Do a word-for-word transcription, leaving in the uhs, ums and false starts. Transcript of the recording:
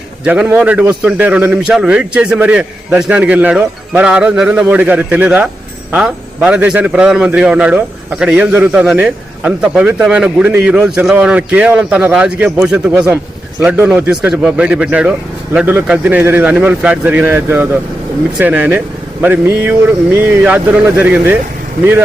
జగన్మోహన్ రెడ్డి వస్తుంటే రెండు నిమిషాలు వెయిట్ చేసి మరి దర్శనానికి వెళ్ళినాడు. మరి ఆ రోజు నరేంద్ర మోడీ గారికి తెలీదా? ఆ? భారతదేశానికి ప్రధానమంత్రిగా ఉన్నాడు, అక్కడ ఏం జరుగుతుందని? అంత పవిత్రమైన గుడిని ఈ రోజు చంద్రబాబు నాయుడు కేవలం తన రాజకీయ భవిష్యత్తు కోసం లడ్డూను తీసుకొచ్చి బ- బయట పెట్టినాడు. లడ్డూలు కల్తీ జరిగింది, అనిమల్ ఫ్యాట్ జరిగిన మిక్స్ అయినాయని. మరి మీ ఊరు, మీ ఆధ్వర్యంలో జరిగింది. మీరు.